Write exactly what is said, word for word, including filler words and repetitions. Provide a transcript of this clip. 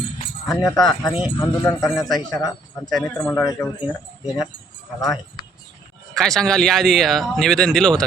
अन्यथा आम्ही आंदोलन करण्याचा इशारा आमच्या मित्रमंडळाच्या वतीनं देण्यात आला आहे. काय सांगाल, याआधी अ, निवेदन दिलं होतं?